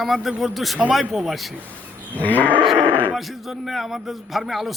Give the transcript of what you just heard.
আমাদের গরু তো সবাই প্রবাসী, প্রবাসীর জন্য আমাদের ফার্মে আলোচনা।